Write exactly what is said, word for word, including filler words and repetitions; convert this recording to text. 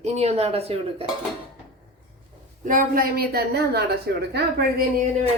ഇനി ഒന്ന് അടച്ചു കൊടുക്കാം. ലോ ഫ്ലെയിമിൽ തന്നെ ഒന്ന് അടച്ചു കൊടുക്കാം. അപ്പോഴത്തേന് ഇതിന്.